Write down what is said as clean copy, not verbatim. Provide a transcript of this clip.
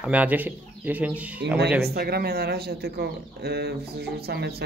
A miała 10, 10 albo I na 9. Instagramie na razie tylko wrzucamy co.